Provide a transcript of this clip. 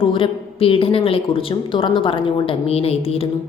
ക്രൂരപീഡനങ്ങളെക്കുറിച്ചും തുറന്നു പറഞ്ഞുകൊണ്ട് മീന എത്തിയിരുന്നു.